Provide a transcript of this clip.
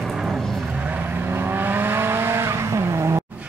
(no speech)